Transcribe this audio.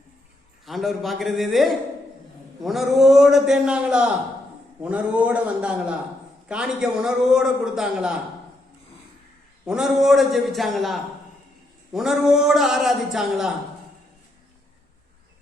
ஆண்டவர் பார்க்கறது எது? உணர்வோட தேடினாங்களா? உணர்வோட வந்தாங்களா? காணிக்க உணர்வோட கொடுத்தாங்களா? உணர்வோட ஜெபிச்சாங்களா? உணர்வோட ஆராதிச்சாங்களா?